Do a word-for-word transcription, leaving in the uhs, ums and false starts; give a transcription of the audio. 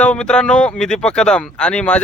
मित्रांनो, मी दीपक कदम आणि माझ्या.